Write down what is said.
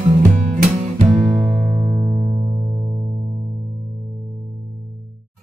(no speech)